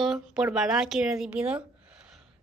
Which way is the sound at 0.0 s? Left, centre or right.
Centre.